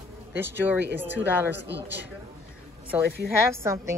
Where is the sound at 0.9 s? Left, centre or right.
Centre.